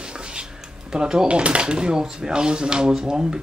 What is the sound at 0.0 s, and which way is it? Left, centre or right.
Speech, right.